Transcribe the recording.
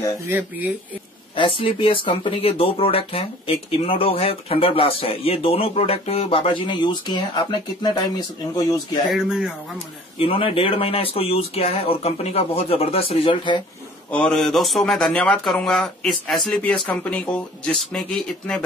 ये पिए। एसलीपीएस कंपनी के दो प्रोडक्ट हैं, एक इम्नोडोग है, एक थंडर ब्लास्ट है। ये दोनों प्रोडक्ट बाबा जी ने यूज किए हैं। आपने कितने टाइम इनको यूज किया है? 1.5 महीना होगा मुझे। इन्होंने 1.5 महीना इसको यूज किया है और कंपनी का बहुत जबरदस्त रिजल्ट है। और दोस्तों मैं धन्यवाद करूंगा इस एसलीपीएस कंपनी को जिसने की इतने।